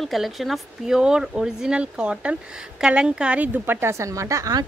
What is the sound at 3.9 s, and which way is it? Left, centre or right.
Speech, right.